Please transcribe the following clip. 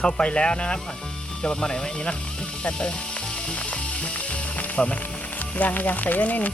เข้าไปแล้วนะครับอ่ะจะประมาณไหนไหมนี่นะ ใส่ไปเลย พอไหม ยังใส่เยอะนิดนึง